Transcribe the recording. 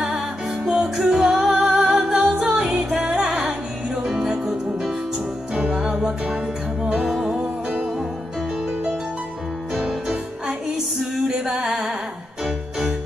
僕を覗いたらいろんなことちょっとはわかるかも。愛すれば。